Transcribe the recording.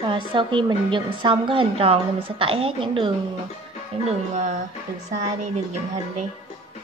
Rồi sau khi mình dựng xong cái hình tròn thì mình sẽ tẩy hết những đường sai đi, đường dựng hình đi.